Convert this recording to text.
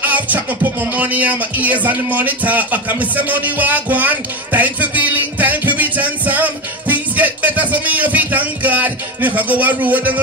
Off track, I put my money on my ears and the money talk back. I say money walk one. Time for feeling, time for rich and some. Things get better, so me have to thank God. Never go a road and